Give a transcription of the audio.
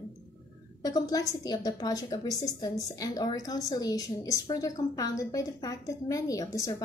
The complexity of the project of resistance and or reconciliation is further compounded by the fact that many of the